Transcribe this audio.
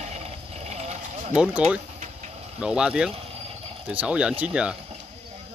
4 cối, đổ 3 tiếng, từ 6 giờ đến 9 giờ.